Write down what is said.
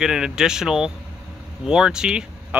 Get an additional warranty.